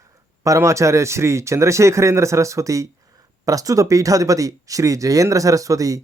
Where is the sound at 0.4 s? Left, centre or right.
Right.